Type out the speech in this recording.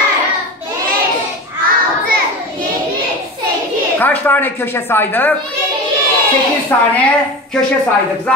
5, 6, 7, 8. Kaç tane köşe saydık? 8. 8 tane köşe saydık.